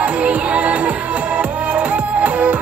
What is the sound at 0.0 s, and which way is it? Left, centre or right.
Music, right.